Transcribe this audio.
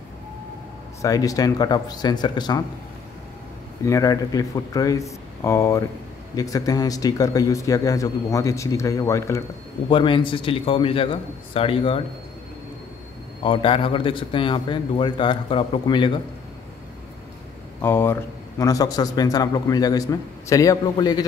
Side stand cut off sensor के साथ, pillion rider के लिए फुट रेस, और देख सकते हैं स्टिकर का यूज़ किया गया है जो कि बहुत ही अच्छी दिख रही है, वाइट कलर का। ऊपर में N60 लिखा हुआ मिल जाएगा, साड़ी गार्ड, और टायर हगर देख सकते हैं यहाँ पे dual tyre हगर आप लोग को मिलेगा, और मोनोशॉक सस्पेंशन आप लोग को मिल जाएगा इसमें। चलिए आप लोग को लेके।